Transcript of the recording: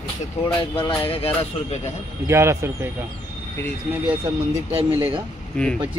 इससे थोड़ा एक बड़ा आएगा, 1100 रुपये का है। 1100 रुपये का। फिर इसमें भी ऐसा मंदिर टाइप मिलेगा।